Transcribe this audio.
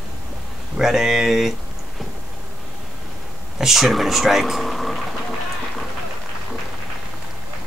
Ready. That should have been a strike.